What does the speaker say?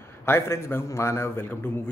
Hi friends, मैं हूं मानव, welcome to movie.